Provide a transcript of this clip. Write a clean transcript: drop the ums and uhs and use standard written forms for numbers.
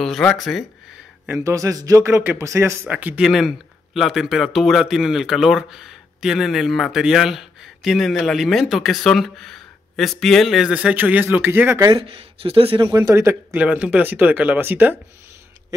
Los racks, ¿eh? Entonces yo creo que pues ellas aquí tienen la temperatura, tienen el calor, tienen el material, tienen el alimento, que es piel, es desecho y es lo que llega a caer. Si ustedes se dieron cuenta, ahorita levanté un pedacito de calabacita.